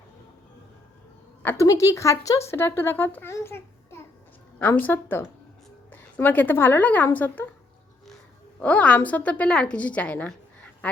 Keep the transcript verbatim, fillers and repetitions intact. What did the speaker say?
আর তুমি কি খাচ্ছ সেটা একটু দেখাও তো। আমসত্ত্ব তোমার খেতে ভালো লাগে আমসত্ত্ব? ও আমসত্ত্ব পেলে আর কিছু চায় না। আর।